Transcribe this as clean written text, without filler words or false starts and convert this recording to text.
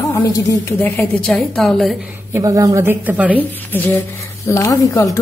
আমি যদি একটু দেখাইতে চাই, তাহলে এভাবে আমরা দেখতে পারি যে লাভ ইকুয়াল টু।